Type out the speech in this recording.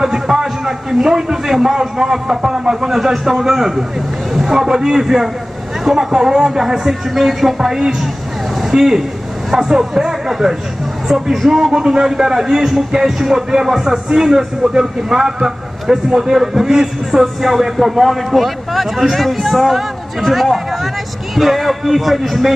De página que muitos irmãos nossos da Panamazônia já estão dando, como a Bolívia, como a Colômbia, recentemente, um país que passou décadas sob julgo do neoliberalismo, que é este modelo assassino, esse modelo que mata, esse modelo político, social e econômico de destruição e de morte, que é o que infelizmente